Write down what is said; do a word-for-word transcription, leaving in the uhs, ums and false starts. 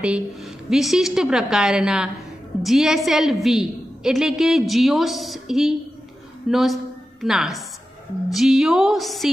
વિશિષ્ટ પ્રકારના જીએસએલવી એટલે કે જીઓસિન્ક્રોનસ જીઓ.